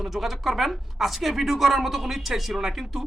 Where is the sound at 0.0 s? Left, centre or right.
Centre.